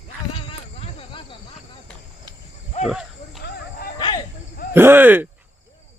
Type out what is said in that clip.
ఏయ్!